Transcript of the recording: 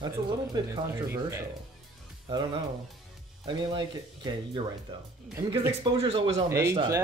That's a little bit controversial. I don't know. I mean, like, okay, you're right though. I mean, because exposure's always all messed up.